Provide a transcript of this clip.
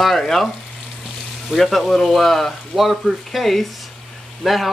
Alright, y'all. We got that little waterproof case. Now